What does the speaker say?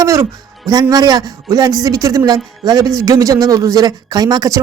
Ulan var ya, ulan sizi bitirdim ulan. Ulan hepinizi gömeceğim lan olduğunuz yere. Kaymağı kaçırma.